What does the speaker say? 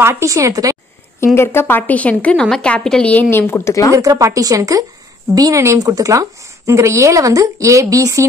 Partition எடுத்துக்கலாம். இங்க இருக்க பார்ட்டிஷனுக்கு நம்ம capital A name கொடுத்துக்கலாம். இங்க இருக்கிற பார்ட்டிஷனுக்கு B னு நேம் கொடுத்துக்கலாம். இங்க ஏல வந்து ABC.